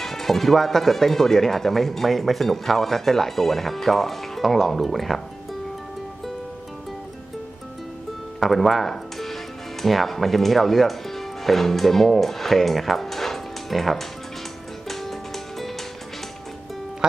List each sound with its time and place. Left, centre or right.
0.0 s speech: centre
8.4 s speech: centre
14.8 s music: centre
17.0 s music: right